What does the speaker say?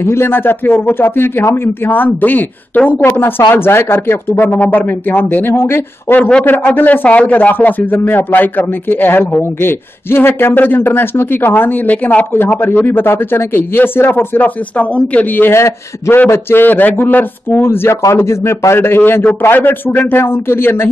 नहीं लेना चाहते और वो चाहते हैं कि हम इम्तिहान दें, तो उनको अपना साल ज़ाय करके अक्टूबर नवंबर में इम्तिहान देने होंगे और वो फिर अगले साल के दाखिला सीजन में अप्लाई करने के अहल होंगे। ये है कैम्ब्रिज इंटरनेशनल की कहानी। लेकिन आपको यहां पर यह भी बताते चलें कि ये सिर्फ और सिर्फ सिस्टम उनके लिए है जो बच्चे रेगुलर स्कूल्स या कॉलेजेस में पढ़ रहे हैं, जो प्राइवेट स्टूडेंट हैं उनके लिए नहीं।